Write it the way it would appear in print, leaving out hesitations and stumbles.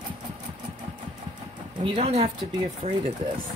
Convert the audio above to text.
And you don't have to be afraid of this.